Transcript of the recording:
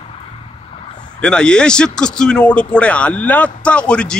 എന്നാൽ യേശുക്രിസ്തുവിനോട് കൂടെ അല്ലാത്ത ഒരു